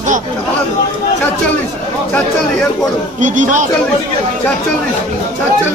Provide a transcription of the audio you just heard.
46, 46, এরপর 46, 46, 46।